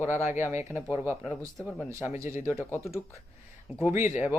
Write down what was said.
করার আগে আমি এখানে পড়বো, আপনারা বুঝতে পারবেন স্বামীজির হৃদয়টা কতটুক গভীর। এবং